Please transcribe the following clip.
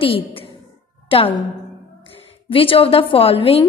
Teeth, tongue. Which of the following